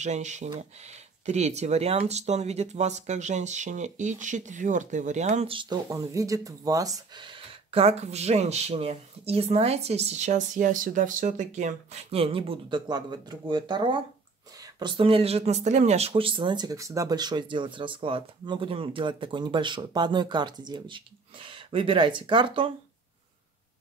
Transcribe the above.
Женщине. Третий вариант, что он видит вас как женщине. И четвертый вариант, что он видит вас как в женщине. И знаете, сейчас я сюда все-таки... Не буду докладывать другое таро. Просто у меня лежит на столе, мне аж хочется, знаете, как всегда, большой сделать расклад. Но будем делать такой небольшой, по одной карте, девочки. Выбирайте карту.